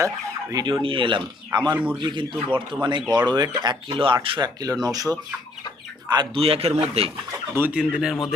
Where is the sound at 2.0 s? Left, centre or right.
Right.